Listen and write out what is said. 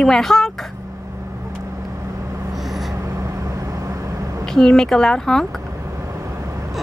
He went honk. Can you make a loud honk?